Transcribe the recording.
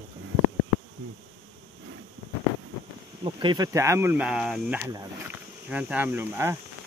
كيف التعامل مع النحل هذا؟ كيف نتعاملوا معه؟